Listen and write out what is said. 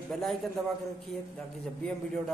Bell icon दबा कर रखिए ताकि जब भी हम वीडियो।